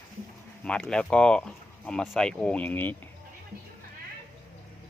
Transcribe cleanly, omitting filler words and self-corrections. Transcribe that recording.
มัดแล้วก็เอามาใส่โอ่งอย่างนี้